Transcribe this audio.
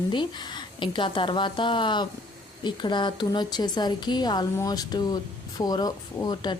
ఇంకా తర్వాత ఇక్కడ తుని వచ్చేసరికి ఆల్మోస్ట్ 4, 4:30.